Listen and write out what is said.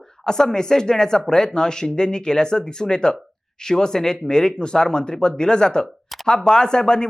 असा मेसेज देण्याचा प्रयत्न शिंदेंनी केल्याचं दिसून येतं. शिवसेनेत मेरिटनुसार मंत्रिपद दिलं जातं, हा बाळासाहेबांनी.